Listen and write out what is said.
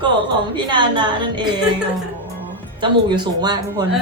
โกะของพี่นานานั่นเองอ๋อ จมูกอยู่สูงมากทุกคน